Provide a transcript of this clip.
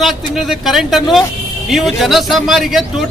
4 ತಿಂಗಳ ಕರೆಂಟ್ ಅನ್ನು ನೀವು ಜನಸಾಮಾನ್ಯರಿಗೆ.